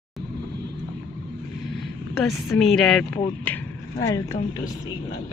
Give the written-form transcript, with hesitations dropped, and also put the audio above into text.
Kashmir airport, welcome to Srinagar.